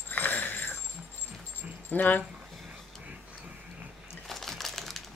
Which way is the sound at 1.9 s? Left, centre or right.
Left.